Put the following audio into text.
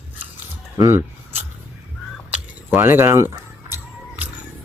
Kuan ni kanang.